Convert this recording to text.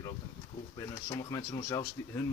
Je loopt een kroeg binnen. Sommige mensen doen zelfs hun.